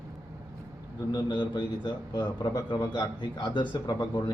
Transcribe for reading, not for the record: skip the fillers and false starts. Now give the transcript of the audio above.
जुन्नर नगरपालिकेचा प्रभाग क्रमांक 8 एक आदर्श प्रभाग बनवणे.